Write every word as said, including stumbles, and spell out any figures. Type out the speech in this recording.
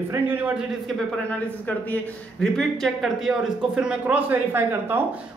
Different universities के paper analysis करती है, रिपीट चेक करती है और इसको फिर मैं क्रॉस वेरीफाई करता हूँ।